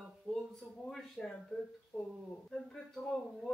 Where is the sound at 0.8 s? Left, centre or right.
Centre.